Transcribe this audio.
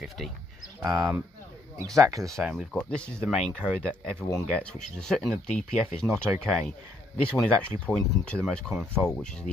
50. Exactly the same. We've got, this is the main code that everyone gets, which is a certain of DPF is not okay. This one is actually pointing to the most common fault, which is the